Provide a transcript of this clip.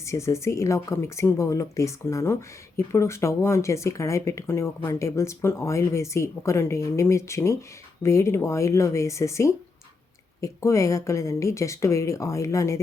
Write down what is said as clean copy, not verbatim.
చేసేసి ఇలా ఒక మిక్సింగ్ బౌల్లోకి తీసుకున్నాను. ఇప్పుడు స్టవ్ ఆన్ చేసి కడాయి పెట్టుకుని ఒక 1 table spoon oil వేసి ఒక 2 ఎండుమిర్చిని వేడి ఆయిల్లో వేసేసి, ఎక్కువ వేగక్కర్లేదండి, జస్ట్ వేడి ఆయిల్లో అనేది.